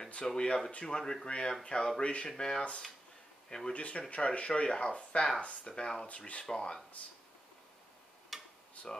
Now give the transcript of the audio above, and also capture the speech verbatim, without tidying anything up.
And so we have a two hundred gram calibration mass, and we're just gonna try to show you how fast the balance responds. So.